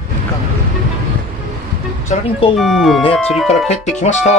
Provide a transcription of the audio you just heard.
チャラリンコね、釣りから帰ってきました。